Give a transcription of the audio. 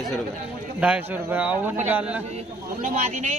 250 रुपये। 250 रुपये। आओ वो निकालना।